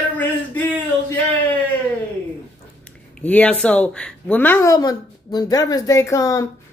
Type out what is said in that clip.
Veterans deals, yay! Yeah, so when my husband, when Veterans Day come,